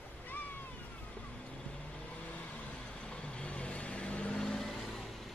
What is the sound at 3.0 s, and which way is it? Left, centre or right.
Vehicle, centre.